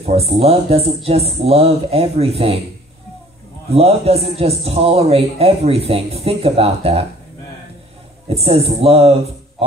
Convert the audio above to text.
For us. Love doesn't just love everything. Love doesn't just tolerate everything. Think about that. It says love.